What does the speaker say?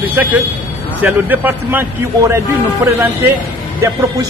C'est que c'est le département qui aurait dû nous présenter des propositions.